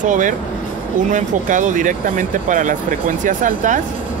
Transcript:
Uno enfocado directamente para las frecuencias altas.